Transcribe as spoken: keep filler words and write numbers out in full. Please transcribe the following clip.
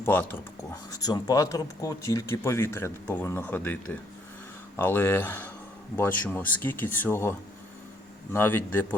Патрубку. В цьому патрубку тільки повітря повинно ходити. Але бачимо, скільки цього навіть де.